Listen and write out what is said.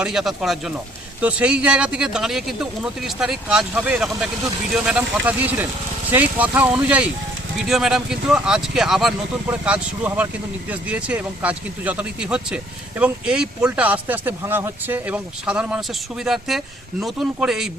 গাড়ি যাতায়াত করার জন্য। তো সেই জায়গা থেকে দাঁড়িয়ে কিন্তু 29 তারিখ কাজ হবে এরকমটা কিন্তু বিডিও ম্যাডাম কথা দিয়েছিলেন। সেই কথা অনুযায়ী বিডিও ম্যাডাম কিন্তু আজকে আবার নতুন করে কাজ শুরু হওয়ার কিন্তু নির্দেশ দিয়েছে এবং কাজ কিন্তু যথারীতি হচ্ছে এবং এই পোলটা আস্তে আস্তে ভাঙা হচ্ছে এবং সাধারণ মানুষের সুবিধার্থে নতুন করে এই।